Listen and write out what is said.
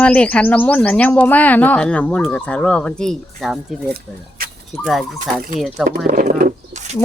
เลขขันน้ำมนต์นั่นยังบ่มาเนาะ ขันน้ำมนต์ก็ถ้ารอวันที่31ไปละคิดว่าที่31ต้องมาแน่นอน